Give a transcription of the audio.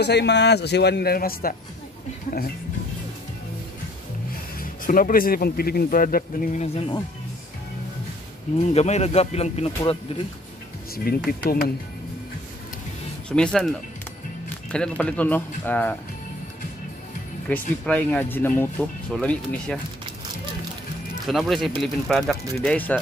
Gozaimasu. Osiwa ni narimashita. So na pala siya pang Philippine product dini minasan oh. Gamay ra gap ilang pinakurat diri. 72 man. So minsan kanya to palito no. Crispy fry nga Ajinomoto. So lami ni siya. So na sa Philippine product diri sa.